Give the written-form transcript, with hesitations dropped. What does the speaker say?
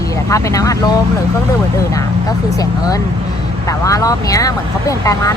แต่ถ้าเป็นน้ำอัดลมหรือเครื่องดื่มอื่นๆอ่ะก็คือเสียเงิน แต่ว่ารอบเนี้ยเหมือนเขาเปลี่ยนแปลงร้าน